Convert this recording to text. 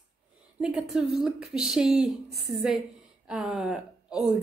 Negatiflik bir şeyi size.